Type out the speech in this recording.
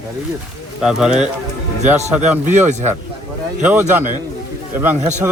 তারপরে যার সাথে এখন বিয়ে হয়েছে সেও জানে এবং হের সাথে।